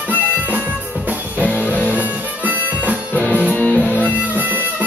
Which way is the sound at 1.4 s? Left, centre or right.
Left.